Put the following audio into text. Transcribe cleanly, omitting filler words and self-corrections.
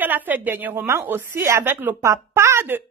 Elle a fait dernièrement aussi avec le papa de